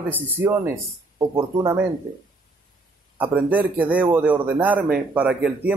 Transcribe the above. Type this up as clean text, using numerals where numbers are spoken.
Decisiones oportunamente. Aprender que debo de ordenarme para que el tiempo